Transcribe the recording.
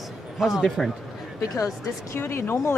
How's it different? Because this QD normally